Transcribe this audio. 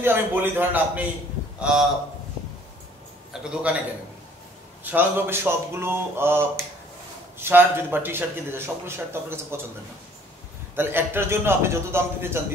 যদি আমি বলি, ধরেন আপনি একটা দোকানে গেলেন, স্বাভাবিকভাবে সবগুলো শার্ট যদি বা টি শার্ট কিনতে চান, সবগুলো শার্ট তো আপনার কাছে পছন্দের না, তাহলে একটার জন্য আপনি যত দাম দিতে চান।